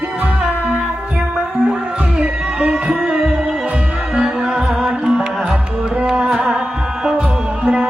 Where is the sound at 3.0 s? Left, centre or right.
Centre.